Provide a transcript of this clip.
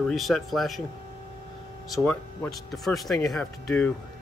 Reset flashing. So what's the first thing you have to do?